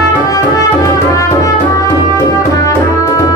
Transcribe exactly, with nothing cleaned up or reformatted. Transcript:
(no speech)